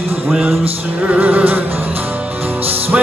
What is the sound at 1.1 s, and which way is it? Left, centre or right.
Music, right.